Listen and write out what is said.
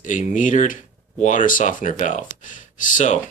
A metered water softener valve. So